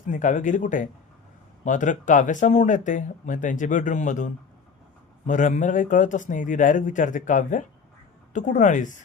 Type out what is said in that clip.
नाही, काव्य गेली कुठे? मात्र काव्य समोरून येते, म्हणजे त्यांच्या बेडरूममधून. मग रम्याला काही कळतच नाही, ती डायरेक्ट विचारते, काव्य तू कुठून आलीस?